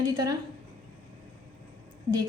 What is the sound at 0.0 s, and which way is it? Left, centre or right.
Speech, centre.